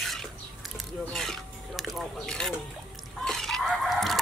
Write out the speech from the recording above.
យកមកច្រកបកអូន។